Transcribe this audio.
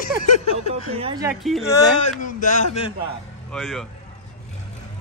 É o calcanhar de Aquiles, né? Não dá, né? Não dá. Olha aí, ó.